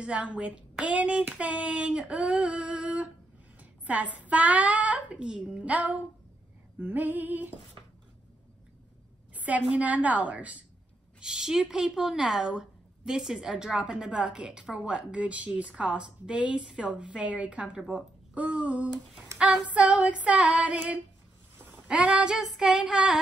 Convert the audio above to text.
On with anything. Ooh. Size 5, you know me. $79. Shoe people know this is a drop in the bucket for what good shoes cost. These feel very comfortable. Ooh, I'm so excited and I just can't hide.